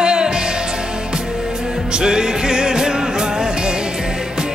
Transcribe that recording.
Take it in right.